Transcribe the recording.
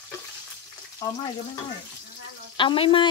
เอาไหมหรือไม่ไหม เอาไม่ไหม้